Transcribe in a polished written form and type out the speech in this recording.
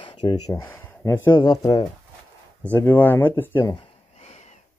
Что еще? Ну все, завтра забиваем эту стену.